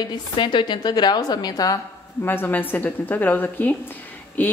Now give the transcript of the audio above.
De 180 graus, a minha tá mais ou menos 180 graus aqui. E